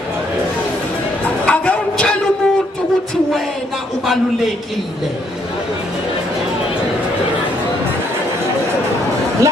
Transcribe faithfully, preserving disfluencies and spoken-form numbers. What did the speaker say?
Ake utshele umuntu ukuthi wena ubalulekile.